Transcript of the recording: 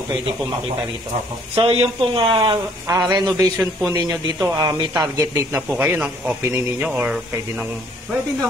Pwede po makita rito. Opo. So yung pong renovation po ninyo dito, may target date na po kayo ng opening ninyo or pwede nang... Pwede na.